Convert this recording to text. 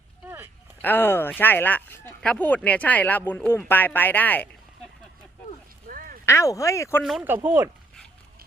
เออ ใช่ละ ถ้าพูดเนี่ยใช่ละ บุญอุ้มไป ไปได้ เอ้า เฮ้ย คนนู้นก็พูด